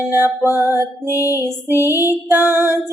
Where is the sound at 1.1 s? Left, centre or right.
Left.